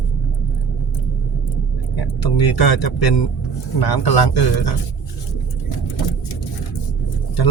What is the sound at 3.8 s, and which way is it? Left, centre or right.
Speech, left.